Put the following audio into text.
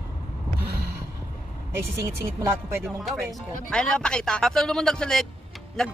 Naisisingit-singit mo lahat ng pwede mong gawin. Ayaw na pakita. After lumundag sa lake, nag